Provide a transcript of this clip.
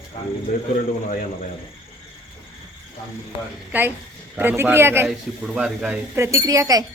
लय करंट होणार येणार आहे आता. काय प्रतिक्रिया काय? शिपूट बारीक आहे. प्रतिक्रिया काय?